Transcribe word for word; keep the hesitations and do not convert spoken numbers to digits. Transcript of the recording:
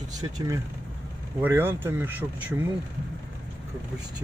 С этими вариантами, что к чему, как бы.